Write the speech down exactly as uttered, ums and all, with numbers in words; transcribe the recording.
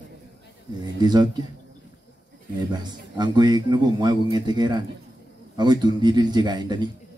Eh, ngechokchi. Eh, bas. Angoek nebomwoe kong'etegei rani akoi tun bililchi kaindani.